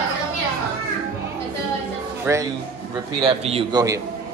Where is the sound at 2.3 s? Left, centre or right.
Centre.